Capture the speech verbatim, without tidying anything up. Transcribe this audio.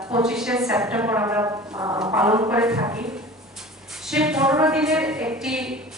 পঁচিশে সেপ্টেম্বর আমরা পালন করে থাকি। সে পনেরো দিনের একটি।